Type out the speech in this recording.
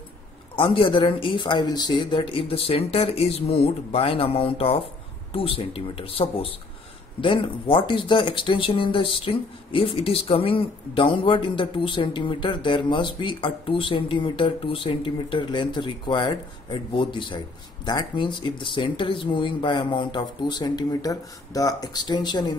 On the other hand, if I will say that if the center is moved by an amount of 2 centimeters, suppose, then what is the extension in the string? If it is coming downward in the 2 centimeter, there must be a 2 centimeter, 2 centimeter length required at both the sides. That means if the center is moving by amount of 2 centimeter, the extension in